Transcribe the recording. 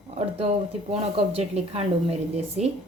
અડધોથી પોણો કપ જેટલી ખાંડ ઉમેરી દેશી.